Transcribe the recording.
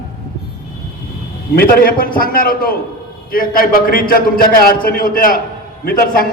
मी तर हे पण सांगणार होतो की काही बकरीच्या तुमच्या काही अडचणी होत्या, मी तर सांगणार.